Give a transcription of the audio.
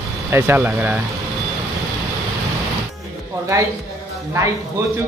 ऐसा लग रहा है। और गाइस नाइट हो चुकी।